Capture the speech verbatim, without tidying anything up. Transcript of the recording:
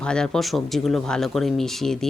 ভাজার পর সবজিগুলো ভালো করে মিশিয়ে দিয়ে।